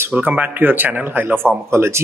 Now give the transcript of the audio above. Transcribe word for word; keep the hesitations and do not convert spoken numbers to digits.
Welcome back to your channel, I Love Pharmacology.